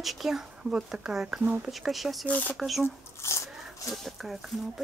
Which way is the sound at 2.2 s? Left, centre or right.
Left.